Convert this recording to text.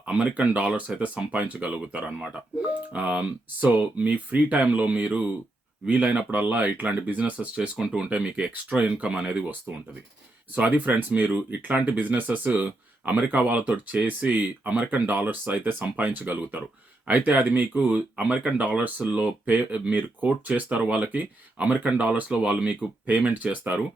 American dollars అయితే సంపాదించగలుగుతారు అనమాట. So మీ free టైంలో మీరు వీలైనప్పుడల్లా ఇట్లాంటి బిజినెసెస్ చేసుకుంటూ ఉంటే మీకు ఎక్స్ట్రా ఇన్కమ్ అనేది వస్తూ ఉంటుంది. సో అది ఫ్రెండ్స్, మీరు ఇట్లాంటి బిజినెసెస్ అమెరికా వాళ్ళతో చేసి అమెరికన్ డాలర్స్ అయితే సంపాదించగలుగుతారు. అయితే అది మీకు అమెరికన్ డాలర్స్లో మీరు కోట్ చేస్తారు వాళ్ళకి, అమెరికన్ డాలర్స్లో వాళ్ళు మీకు పేమెంట్ చేస్తారు.